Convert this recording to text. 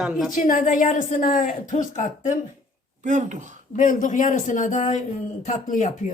İçine de yarısına tuz kattım. Böldük. Böldük, yarısına da tatlı yapıyor.